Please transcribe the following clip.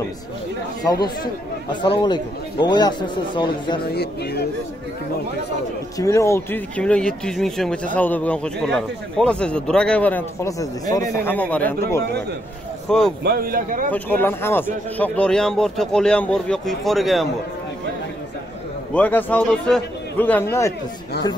Savdosi? Assalomu alaykum. Bobo, yaxshimisiz? Sog'ligingiz yaxshimi? 700, 2 million 600. 2 million 600, 2 million 700 ming so'mgacha savdo bo'lgan qo'chqorlar. Xohlasangizda duragay varianti, xohlasangizda sorisi, hamma varianti bor demak. Xo'p, qo'chqorlarning hammasi. Shoxdori ham bor, to'qoli ham bor, bu yoqqa yuqoriga ham bor. Bu aka savdosi bo'lganini aytdingiz.